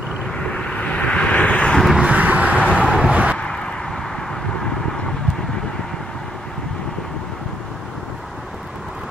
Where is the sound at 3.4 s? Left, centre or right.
Left.